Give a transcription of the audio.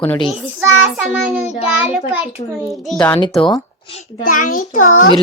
విశ్వాసమను డాలు పట్టుకుని. దానితో దానితో. మీరు.